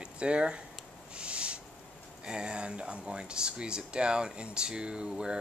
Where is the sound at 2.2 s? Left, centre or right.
Centre.